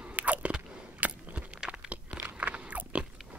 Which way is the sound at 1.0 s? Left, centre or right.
Right.